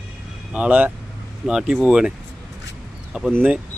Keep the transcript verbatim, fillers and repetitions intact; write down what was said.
നാളെ നാട്ടിൽ പോവുകയാണ്. അപ്പോൾ ഇന്ന്.